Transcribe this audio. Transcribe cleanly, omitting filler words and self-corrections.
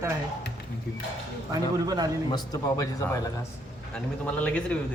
आहे. पाणीपुरी पण आलेली. मस्त पावभाजीचा पहिला घास आणि मी तुम्हाला लगेच रिव्ह्यू.